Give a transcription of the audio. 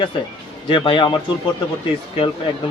আছে যে ভাই আমার চুল পড়তে পড়তে স্ক্যাল্প একদম।